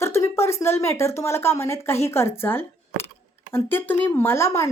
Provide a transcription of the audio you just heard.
तर तुम्ही personal matter तुम्हाला कामानेत काही करचाल आणि ते तुम्ही मला.